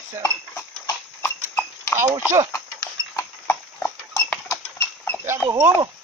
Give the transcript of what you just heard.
Gaúcho! Pega o rumo.